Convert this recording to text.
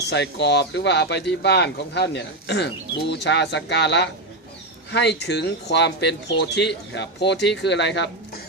ใส่กรอบหรือว่าเอาไปที่บ้านของท่านเนี่ย บูชาสักการะ ให้ถึงความเป็นโพธิครับโพธิคืออะไรครับ?